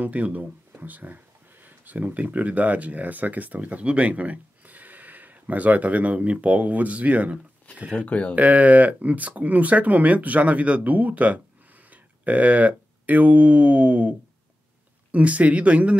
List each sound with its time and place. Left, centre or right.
0.0 s speech: right
7.9 s speech: left
8.4 s speech: right